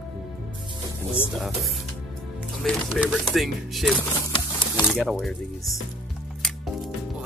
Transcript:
And stuff. My favorite thing, ship. You gotta wear these.